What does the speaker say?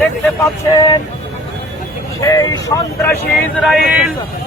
দেখতে পাচ্ছেন সেই সন্ত্রাসী ইসরায়েল।